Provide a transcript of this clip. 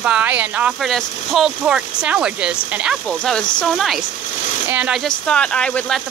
By and offered us pulled pork sandwiches and apples. That was so nice. And I just thought I would let the